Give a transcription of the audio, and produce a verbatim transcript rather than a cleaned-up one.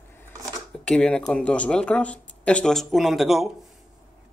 Aquí viene con dos velcros. Esto es un on the go.